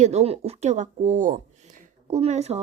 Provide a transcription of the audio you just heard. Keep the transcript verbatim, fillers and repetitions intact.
이게 너무 웃겨갖고 꿈에서.